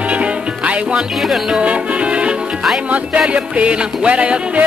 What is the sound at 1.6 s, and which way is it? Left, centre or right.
Music, right.